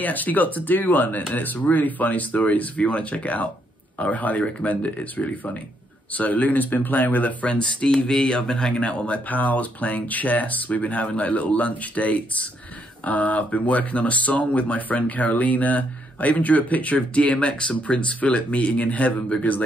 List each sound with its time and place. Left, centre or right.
0.0 s speech: left
2.8 s speech: left
7.4 s speech: left
8.8 s speech: left
9.3 s speech: left
19.5 s speech: left